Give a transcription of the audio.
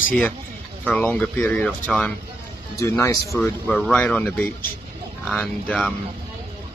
Here for a longer period of time, do nice food. We're right on the beach, and.